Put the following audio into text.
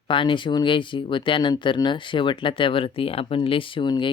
पाने शिवून घ्यायची व त्यानंतरनं शेवटला त्यावरती आपण लेस शिवून घ्यायची.